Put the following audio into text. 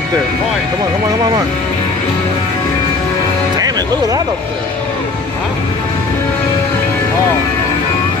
There. Come on, come on, come on, come on. Damn it, look at that up there. Huh? Oh.